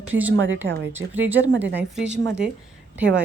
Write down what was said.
फ्रीजमध्ये ठेवायचे, फ्रीजरमध्ये नाही, फ्रीजमध्ये ठेवायचे.